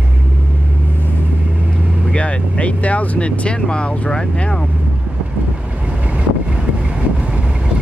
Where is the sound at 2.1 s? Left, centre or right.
Left.